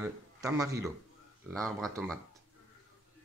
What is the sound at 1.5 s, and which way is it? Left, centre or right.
Speech, centre.